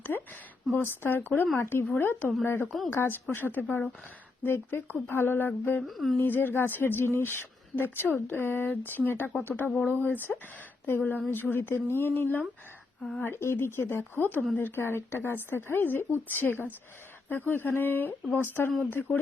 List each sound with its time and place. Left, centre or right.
0.1 s a sound: left
0.8 s speech: left
5.8 s speech: centre
6.1 s speech: left